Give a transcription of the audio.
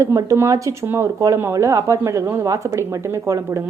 மட்டுமாச்சு சும்மா ஒரு கோலமாவில் அப்பார்ட்மெண்ட்டில் இருக்கிறவங்க வாசப்படிக்கு மட்டுமே கோலம் போடுங்க.